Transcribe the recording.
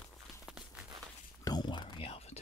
Don't worry, Alpha.